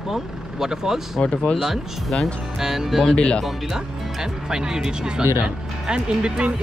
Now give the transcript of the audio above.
Waterfalls, Waterfalls, lunch, and Bomdila. Bomdila, and finally reach this one. Dirang. And in between,